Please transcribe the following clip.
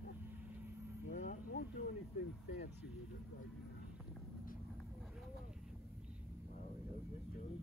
Well, I won't do anything fancy with it right now.